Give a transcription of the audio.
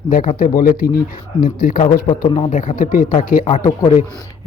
দেখাতে বলে তিনি কাগজপত্র না দেখাতে পেয়ে তাকে আটক করে।